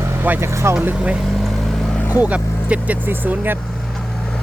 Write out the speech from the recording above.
ว่าจะเข้าลึกไหม คู่กับ 7740 ครับ